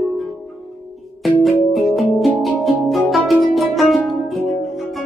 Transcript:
(no speech)